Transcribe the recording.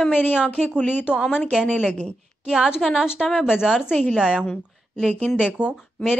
मेरी आंखें खुली तो अमन कहने लगे कि आज का नाश्ता मैं बाजार से ही लाया हूँ, लेकिन देखो मेरे।